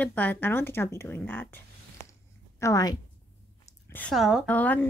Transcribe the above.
But I don't think I'll be doing that. Alright. So, I want